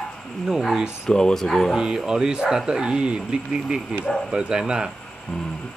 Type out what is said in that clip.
No, we 2 hours ago lah. He already started, he lick lick lick his vagina.